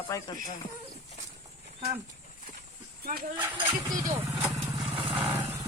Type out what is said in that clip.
Pai kar. Ham. Ma लगेच.